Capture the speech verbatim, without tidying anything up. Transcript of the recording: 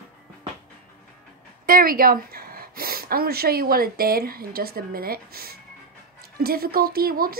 There we go. I'm gonna show you what it did in just a minute. Difficulty, we'll just